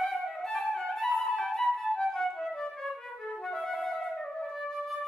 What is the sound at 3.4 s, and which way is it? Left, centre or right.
Flute, centre.